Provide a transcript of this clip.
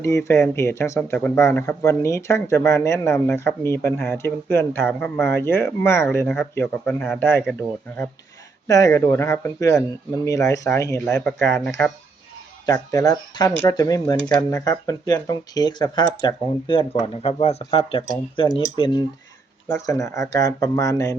ดีแฟนเพจช่างซ่อมจักรบ้านๆนะครับ วันนี้ช่างจะมาแนะนำนะครับ มีปัญหาที่เพื่อนๆถามเข้ามาเยอะมากเลยนะครับ เกี่ยวกับปัญหาด้ายกระโดดนะครับ ด้ายกระโดดนะครับเพื่อนๆมันมีหลายสาเหตุหลายประการนะครับ จากแต่ละท่านก็จะไม่เหมือนกันนะครับ เพื่อนๆต้องเช็คสภาพจักรของเพื่อนๆก่อนนะครับ ว่าสภาพจักรของเพื่อนนี้เป็น ลักษณะอาการประมาณไหน